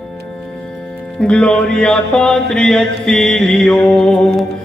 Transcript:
Gloria Patri et Filio